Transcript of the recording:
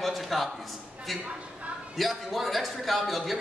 Bunch of copies. If you want an extra copy, I'll give